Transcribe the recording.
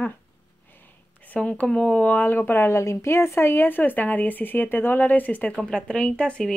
Son como algo para la limpieza y eso. Están a 17 dólares. Si usted compra 30, si